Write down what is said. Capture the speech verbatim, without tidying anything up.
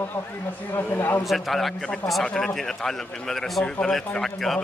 ونزلت على عكا بال تسعة وثلاثين اتعلم في المدرسة، وضليت في عكا.